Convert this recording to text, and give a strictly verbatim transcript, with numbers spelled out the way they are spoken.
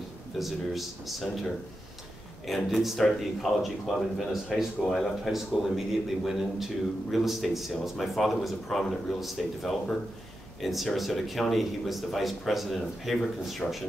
Visitors Center, and did start the Ecology Club in Venice High School. I left high school, immediately went into real estate sales. My father was a prominent real estate developer in Sarasota County. He was the vice president of Paver Construction.